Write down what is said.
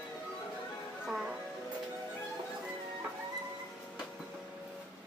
So,